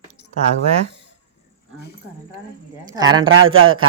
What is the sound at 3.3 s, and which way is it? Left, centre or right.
Speech, right.